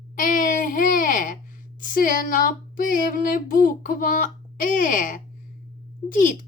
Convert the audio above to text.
Еге, це, напевне, буква Е. Дітки,